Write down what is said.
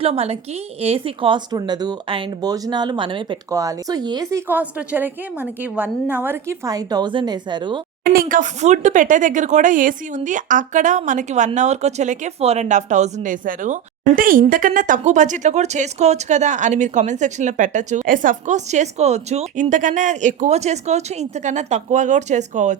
మనకి AC cost ఉండదు and భోజనాలు మనమే పెట్టుకోవాలి. So AC cost వచ్చేసరికి మనకి 1 అవర్కి 5000 వేశారు. అండ్ ఇంకా ఫుడ్ పెట్టే దగ్గర కూడా ఏసీ ఉంది. అక్కడ మనకి 1 అవర్కి వచ్చేలకే 4,500 వేశారు. అంటే ఇంతకన్నా తక్కువ బడ్జెట్లో కూడా చేసుకోవచ్చు కదా అని మీరు కామెంట్ సెక్షన్లో పెట్టచ్చు. Yes, of course చేసుకోవచ్చు. ఇంతకన్నా ఎక్కువ చేసుకోవచ్చు, ఇంతకన్నా తక్కువ కూడా చేసుకోవచ్చు.